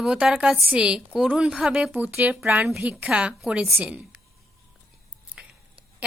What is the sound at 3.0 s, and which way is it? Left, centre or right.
Speech, centre.